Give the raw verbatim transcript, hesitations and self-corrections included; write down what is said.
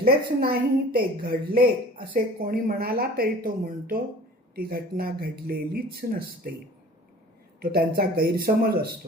घडलेच नाही, ते घडले असे कोणी म्हणाला तरी तो म्हणतो ती घटना घडलेलीच नसते. तो त्यांचा गैरसमज असतो.